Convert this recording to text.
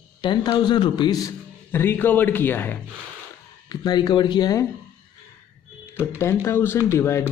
10,000 rupees recovered किया है। कितना रिकवर्ड किया है? तो 10,000 डिवाइड।